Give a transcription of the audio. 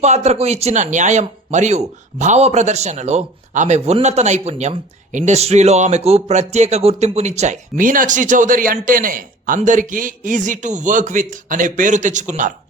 పాత్రకు ఇచ్చిన న్యాయం మరియు భావ ప్రదర్శనలో ఆమె ఉన్నత నైపుణ్యం ఇండస్ట్రీలో ఆమెకు ప్రత్యేక గుర్తింపునిచ్చాయి. మీనాక్షి చౌదరి అంటేనే అందరికీ easy to work with అనే పేరు తెచ్చుకున్నారు.